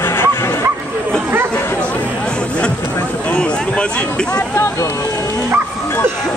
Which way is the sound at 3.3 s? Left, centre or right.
Centre.